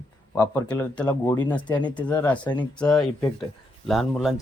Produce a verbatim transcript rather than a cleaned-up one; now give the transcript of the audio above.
वापर केला तर त्याला गोडी नसते आणि त्याचा रासायनिकचा इफेक्ट लहान मुलांच्या.